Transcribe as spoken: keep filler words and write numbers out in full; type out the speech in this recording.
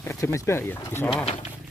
Kerja Misbah ya? Bisa.